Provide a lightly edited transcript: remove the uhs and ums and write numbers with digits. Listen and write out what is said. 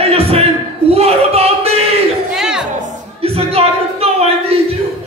And you're saying, what about me? You say, God, you know I need you.